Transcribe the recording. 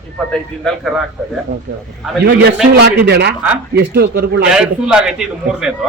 25 ದಿನದಲ್ಲಿ ಕರ ಆಗ್ತದೆ. ಆಮೇಲೆ ಇವಾಗ ಎಷ್ಟು ಸೂಲ್ ಹಾಕಿದೆ ಅಣ್ಣ? ಹಾ? ಎಷ್ಟು ಕರುಗಳು? ಎರಡು ಸೂಲ್ ಆಗೈತೆ, ಇದು ಮೂರನೇದು.